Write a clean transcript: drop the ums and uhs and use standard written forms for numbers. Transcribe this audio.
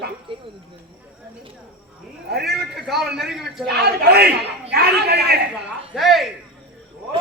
அழிவுக்கு காலம் நெருங்கி விட்டது. யாருக்கு அழிவு? டேய்.